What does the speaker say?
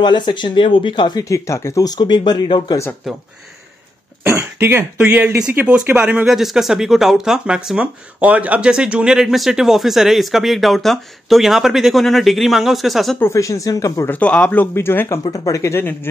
वाला सेक्शन दिया है वो भी काफी ठीक ठाक है, तो उसको भी एक बार रीड आउट कर सकते हो। ठीक है, तो ये एलडीसी की पोस्ट के बारे में हो गया जिसका सभी को डाउट था मैक्सिमम। और अब जैसे junior administrative officer है, इसका भी एक डाउट था, तो यहां पर भी देखो उन्होंने डिग्री मांगा, उसके साथ साथ proficiency in computer, तो आप लोग भी जो है कंप्यूटर पढ़ के जाए।